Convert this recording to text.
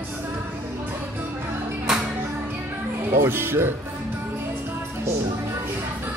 Oh shit. Oh.